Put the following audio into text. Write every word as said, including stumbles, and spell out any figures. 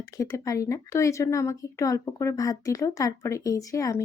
খেতে পারি না, তো এই জন্য আমাকে একটু অল্প করে ভাত দিল। তারপরে এই যে আমি।